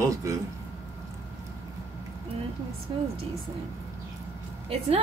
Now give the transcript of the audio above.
Smells good. It smells decent. It's not.